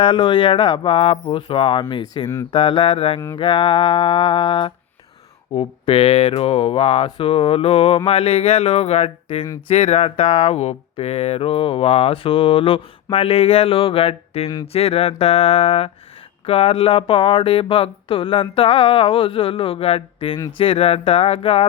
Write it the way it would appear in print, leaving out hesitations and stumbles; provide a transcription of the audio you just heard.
ఎడబాపు స్వామి చింతల రంగా. ఉప్పేరు వాసులు మలిగలు గట్టించిరట, ఉప్పేరు వాసులు మలిగలు గట్టించిరట. కార్లపాడి భక్తులంతా హౌజులు గట్టించిరట.